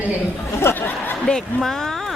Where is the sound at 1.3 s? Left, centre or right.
Centre.